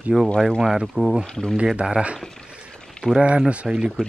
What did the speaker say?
यो भयो उहाँहरूको ढुङ्गे धारा, पुरानो शैलीको।